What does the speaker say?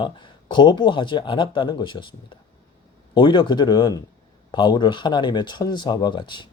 거부하지 않았다는 것이었습니다. 오히려 그들은 바울을 하나님의 천사와 같이